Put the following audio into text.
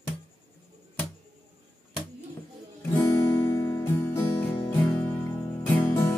(no speech)